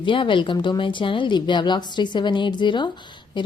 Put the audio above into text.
Divya, welcome to my channel Divya vlogs 3780.